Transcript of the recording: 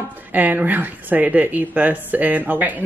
And really excited to eat this. And